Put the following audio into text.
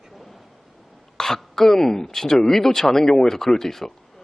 가끔 진짜 의도치 않은 경우에서 그럴 때 있어.